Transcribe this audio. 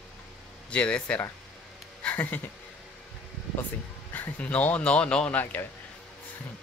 YD será. ¿O sí? No, no, no, nada que ver.